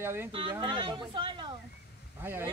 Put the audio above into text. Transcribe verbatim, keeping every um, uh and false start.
Allá adentro ya. Solo. Ay, ay.